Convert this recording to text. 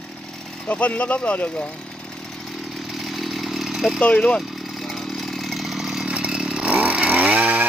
Cho phân lấp lấp là được rồi. Đất tơi luôn.